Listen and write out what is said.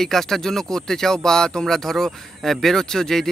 এই কাজটার জন্য করতে চাও বা তোমরা ধরো বেরোচ্ছ যেই দিন।